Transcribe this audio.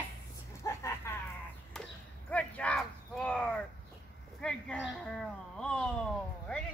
Good job, Sport. Good girl. Oh, right.